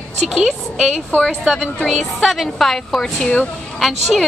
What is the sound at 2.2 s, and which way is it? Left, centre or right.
A woman's voice, centre.